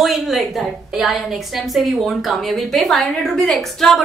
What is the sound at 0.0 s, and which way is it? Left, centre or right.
A woman's voice, centre.